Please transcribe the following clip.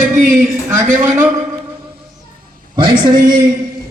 આગેવાનો ભાઈ શ્રી.